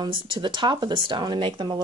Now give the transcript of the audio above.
To the top of the stone and make them a little